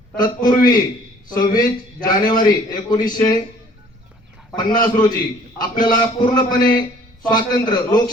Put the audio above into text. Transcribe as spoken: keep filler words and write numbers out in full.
तत्पूर्वी सव्वीस जानेवारी एकोणीसशे पन्नास रोजी आपल्याला पूर्णपणे स्वातंत्र्य लोक.